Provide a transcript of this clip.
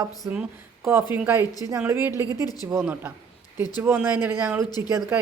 പപ്സും കോഫിയും കഴിച്ച് ഞങ്ങൾ വീട്ടിലേക്ക് തിരിച്ചു പോന്നു കേട്ടോ. തിരിച്ചു പോന്നു കഴിഞ്ഞിട്ട് ഞങ്ങൾ ഉച്ചയ്ക്ക് അത്.